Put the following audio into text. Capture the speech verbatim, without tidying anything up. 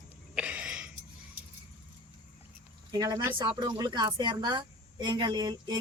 எங்களை மாதிரி சாப்பிட உங்களுக்கு ஆசையாக இருந்தால் எங்கள்.